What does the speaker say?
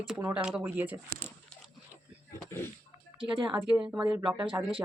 দেখছি 15টার মতো বই দিয়েছে। ঠিক আছে, আজকে তোমাদের ব্লগটা আমি সারাদিনে।